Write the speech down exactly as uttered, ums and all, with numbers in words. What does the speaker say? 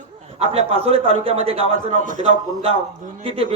आपल्या पाचोरे तालुक्यामध्ये गावाचं नाव भटगाव पुनगाव, तिथे.